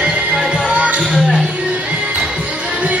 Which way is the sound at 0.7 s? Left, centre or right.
Right.